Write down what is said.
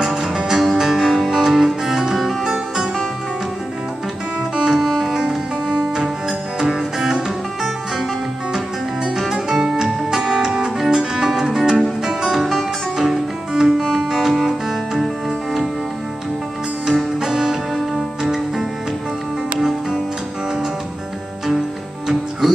Who